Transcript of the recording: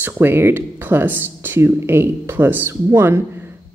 Squared plus 2a plus 1.